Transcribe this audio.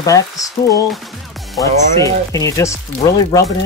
Back to school. Let's see. Can you just really rub it in?